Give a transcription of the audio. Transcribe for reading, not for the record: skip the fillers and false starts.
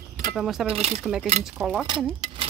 Só pra mostrar pra vocês como é que a gente coloca, né?